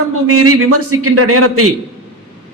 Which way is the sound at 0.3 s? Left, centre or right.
Right.